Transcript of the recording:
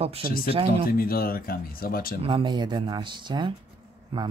Po Czy sypną tymi dolarkami? Zobaczymy. Mamy 11.